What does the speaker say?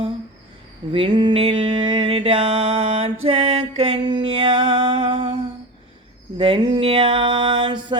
വിണ്ണിൽ രാജകന്യാ ധന്യാ.